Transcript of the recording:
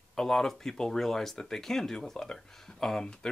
A lot of people realize that they can do with leather.